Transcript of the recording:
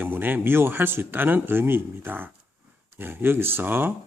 때문에 미워할 수 있다는 의미입니다. 예, 여기서.